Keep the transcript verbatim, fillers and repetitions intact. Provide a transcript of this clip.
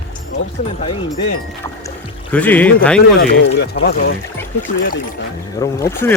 없으면 다행인데. 그지, 다행인 거지. 우리가 잡아서 네. 퇴치를 해야 되니까. 네, 여러분 없으면.